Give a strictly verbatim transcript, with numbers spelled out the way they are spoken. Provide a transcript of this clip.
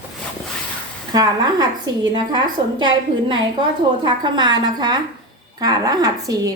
ค่ะรหัสสี่นะคะ สนใจผืนไหนก็โทรทักเข้ามานะคะ ค่ะรหัสสี่